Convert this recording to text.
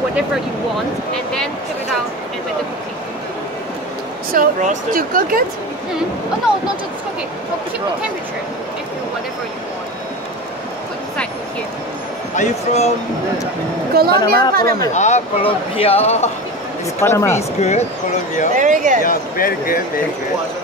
Whatever you want, and then take it out and make the cookie. So to cook it? Oh no, not just cook it. So keep the temperature if you whatever you want. Put inside here. Are you from Colombia, Panama. Colombia. Ah, Colombia. This Panama. Coffee is good, Colombia. Very good. Yeah, very good, very good.